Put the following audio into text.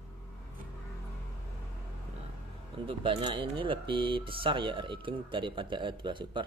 Nah, untuk banyak ini lebih besar ya RX King daripada L2 Super.